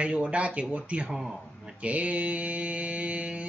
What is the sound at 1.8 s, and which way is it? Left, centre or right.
Mantra, right.